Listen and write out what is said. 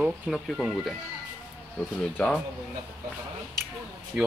키높이 공구대, 요술의자.